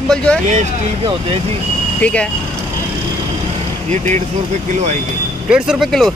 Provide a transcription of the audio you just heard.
जो है ये स्टील के होते हैं जी। ठीक है। ये 150 रुपये किलो आएंगे। 150 रुपये किलो।